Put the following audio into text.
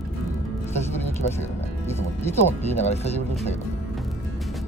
久しぶりに来ましたけどね。いつもいつもって言いながら久しぶりに来たけど。